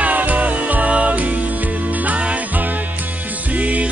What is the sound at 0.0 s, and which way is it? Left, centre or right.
Music, right.